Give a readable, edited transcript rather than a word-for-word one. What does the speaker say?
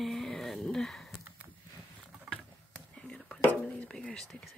And I'm gonna put some of these bigger sticks.